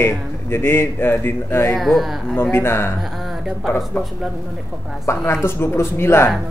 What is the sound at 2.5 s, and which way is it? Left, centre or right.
Speech, left.